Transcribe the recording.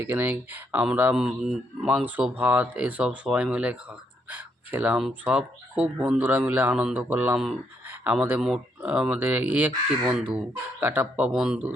সেখানে আমরা মাংস ভাত এসব সবাই মিলে খেলাম। সব খুব বন্ধুরা মিলে আনন্দ করলাম। আমাদের এই একটি বন্ধু কাটাপ্পা বন্ধু।